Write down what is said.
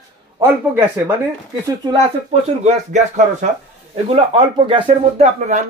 অল্প গ্যাসে, মানে কিছু চুলা আছে প্রচুর গ্যাস খরচ হয়, এগুলো অল্প গ্যাসের মধ্যে আপনার রান্না।